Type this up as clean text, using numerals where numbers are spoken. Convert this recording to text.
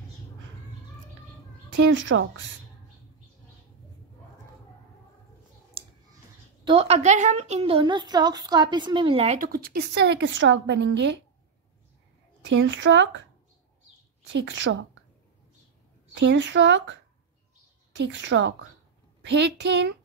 Thin strokes. तो अगर हम इन दोनों स्ट्रोक्स को आपस में मिलाएं तो कुछ इस तरह के स्ट्रोक बनेंगे, thin stroke, thick stroke, thin stroke, thick stroke, फिर थिन।